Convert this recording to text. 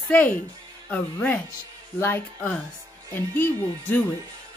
Save a wretch like us, and he will do it.